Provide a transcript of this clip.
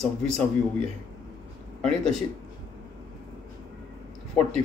26वी ओवी आहे आणि तशी 40.